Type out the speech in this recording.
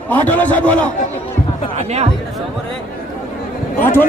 आठवले साहेब बोला. आठवले.